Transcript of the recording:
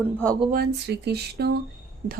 ভগবান শ্রীকৃষ্ণ।